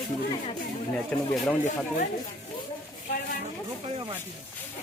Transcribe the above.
બધું નેચરનું બેકગ્રાઉન્ડ દેખાતું હોય છે.